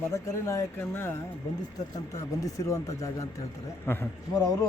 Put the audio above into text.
ಮದಕರಿ ನಾಯಕನ ಬಂಧಿಸಿರುವಂಥ ಜಾಗ ಅಂತ ಹೇಳ್ತಾರೆ. ಸುಮಾರು ಅವರು.